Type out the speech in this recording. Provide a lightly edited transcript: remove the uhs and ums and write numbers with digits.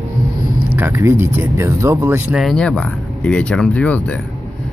Как видите, безоблачное небо и вечером звезды.